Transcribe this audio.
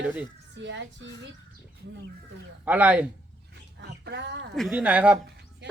ดูดิ เสียชีวิตหนึ่งตัว อะไร ปลา อยู่ที่ไหนครับ?